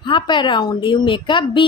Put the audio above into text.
Half around you make a B.